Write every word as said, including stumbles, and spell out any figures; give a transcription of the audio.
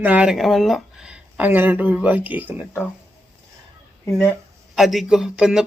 നാരങ്ങ വെള്ളം അങ്ങനെ ഒഴിവാക്കിയിരിക്കുന്നു കേട്ടോ. പിന്നെ അധികം ഇപ്പം ഇന്ന്.